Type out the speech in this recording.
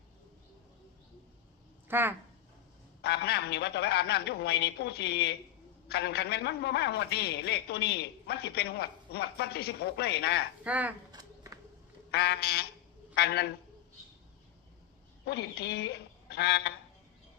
ค่ะ อาบน้ำนี่ว่าจะไปอาบน้ำอยู่ห้วยนี่ ผู้ที่คันแม่นมันบ่มาหวดนี่ เลขตัวนี้ มันสิเป็นหวดวันที่ 16 เลยนะ ค่ะ อันนั้น ผู้ที่ตี 5